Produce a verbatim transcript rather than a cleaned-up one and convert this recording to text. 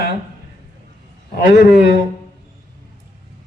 ಅವರು.